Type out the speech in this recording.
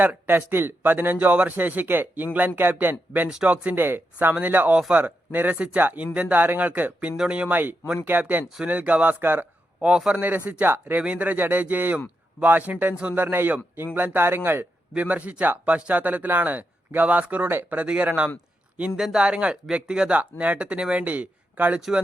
ടെസ്റ്റിൽ 15 ഓവർ ശേഷിക്കെ England captain Ben സ്റ്റോക്സിന്റെ സമനില ഓഫർ നിരസിച്ച ഇന്ത്യൻ താരങ്ങൾക്ക് പിന്തുണയുമായി മുൻ ക്യാപ്റ്റൻ സുനിൽ ഗവാസ്കർ. ഓഫർ നിരസിച്ച രവീന്ദ്ര ജഡേജയെയും വാഷിംഗ്ടൺ സുന്ദറിനെയും ഇംഗ്ലണ്ട് താരങ്ങൾ വിമർശിച്ച പശ്ചാത്തലത്തിലാണ് ഗവാസ്കറുടെ പ്രതികരണം. ഇന്ത്യൻ താരങ്ങൾ വ്യക്തിഗത നേട്ടത്തിന് വേണ്ടി കളിച്ചുവെന്ന്.